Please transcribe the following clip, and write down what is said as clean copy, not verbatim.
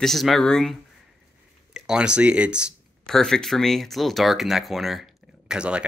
This is my room. Honestly, it's perfect for me. It's a little dark in that corner because, like